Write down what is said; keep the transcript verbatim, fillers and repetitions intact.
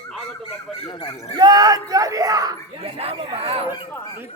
ஆகட்டும் அப்படி. ஏன் தேவியா? என்ன மாமா?